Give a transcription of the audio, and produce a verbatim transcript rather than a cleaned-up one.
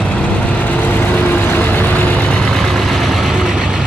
(no speech)